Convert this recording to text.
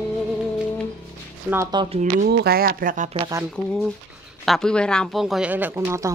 Noto dulu kayak abrak-abrakanku. Tapi wis rampung koyo elek ku noto.